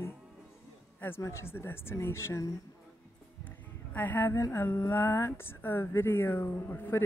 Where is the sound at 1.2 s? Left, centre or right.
Left.